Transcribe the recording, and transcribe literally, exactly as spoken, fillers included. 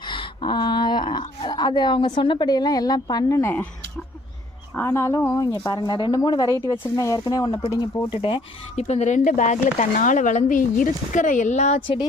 அது அவங்க சொன்னபடியெல்லாம் எல்லாம் பண்ணினேன். ஆனாலும் இங்கே பாருங்கள், ரெண்டு மூணு வெரைட்டி வச்சுருந்தேன். ஏற்கனவே ஒன்று பிடுங்கி போட்டுட்டேன். இப்போ இந்த ரெண்டு பேக்கில் தன்னால் வளர்ந்து இருக்கிற எல்லா செடியும்.